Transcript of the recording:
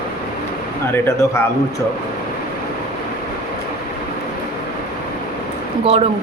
আর এটা দেখো আলুর চপ। গরম।